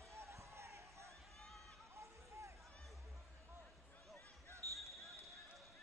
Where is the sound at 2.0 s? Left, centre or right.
Right.